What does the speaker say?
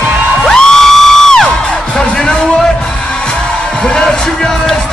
Because you know what? Without you guys,